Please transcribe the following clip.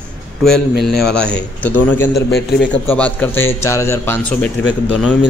12 मिलने वाला है। तो दोनों के अंदर बैटरी बैकअप का बात करते हैं, 4500 बैटरी बैकअप दोनों में।